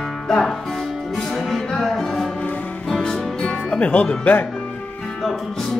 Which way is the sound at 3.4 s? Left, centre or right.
Left.